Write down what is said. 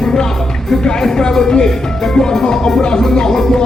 Рада шукає справедливість для кожного ображеного.